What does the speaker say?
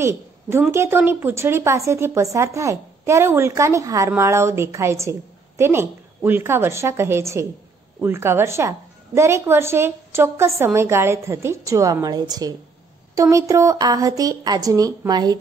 ધૂમકેતુની પૂંછડી પાસેથી પસાર થાય ત્યારે ઉલ્કાની હારમાળાઓ દેખાય છે, તેને ઉલ્કા વર્ષા કહે છે. ઉલ્કા વર્ષા દરેક વર્ષે ચોક્કસ સમયગાળે થતી જોવા મળે છે. તો મિત્રો, આ હતી આજની માહિતી.